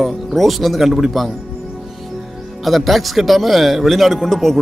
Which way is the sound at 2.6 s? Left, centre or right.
Centre.